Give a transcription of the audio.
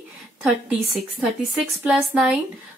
36. 36 plus 9,